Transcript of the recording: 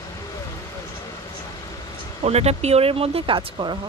ওড়নাটা পিওরের মধ্যে কাজ করা হবে।